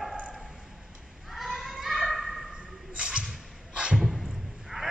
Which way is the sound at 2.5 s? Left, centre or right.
Right.